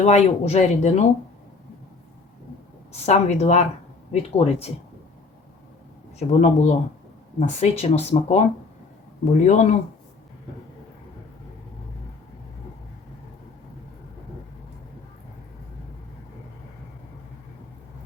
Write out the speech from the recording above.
Вливаю уже рідину, сам відвар від куриці, щоб воно було насичено смаком бульйону.